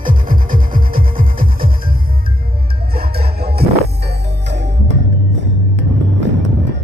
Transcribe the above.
(no speech)